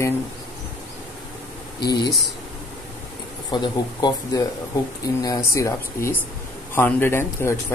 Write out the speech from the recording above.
Is for the hook of the hook in stirrups is 135.